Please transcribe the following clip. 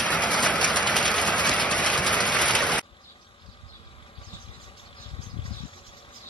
(no speech)